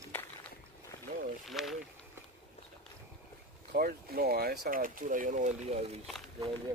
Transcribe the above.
No, there's no way. Cars, no, a esa altura yo no vendía RVs. Yo vendía.